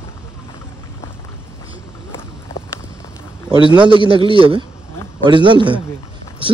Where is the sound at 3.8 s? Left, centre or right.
Centre.